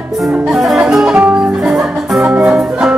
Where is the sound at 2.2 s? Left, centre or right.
Centre.